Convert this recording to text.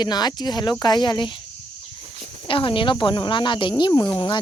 Nan arcuiv haeq lof gar ya le. Aerkhawf ni lawrbawq nmr lar nar daef nyir muiq mq nga.